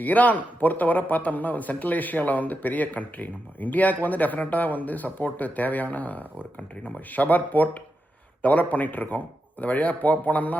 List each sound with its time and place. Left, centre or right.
0.0 s a man's voice: left